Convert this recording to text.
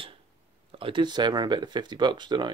I did say around about the 50 bucks, didn't I?